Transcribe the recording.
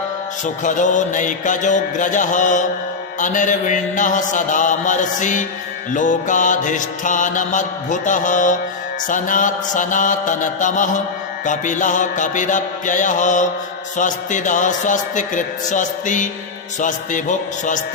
सुखदो नैकजोऽग्रजः। अनिर्विण्णः सदामर्षि लोकाधिष्ठानमद्भुतः। सनात् सनातनतमः कपिलः कपिरप्ययः। स्वस्तिदः स्वस्तिकृत् स्वस्ति स्वस्ति भुक् स्वस्ति।